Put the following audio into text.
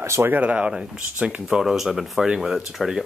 So I got it out. I'm just syncing photos. I've been fighting with it to try to get